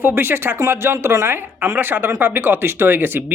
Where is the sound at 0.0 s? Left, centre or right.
Right.